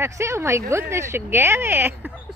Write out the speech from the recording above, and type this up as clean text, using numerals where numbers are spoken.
Taxi, oh my goodness, you get it.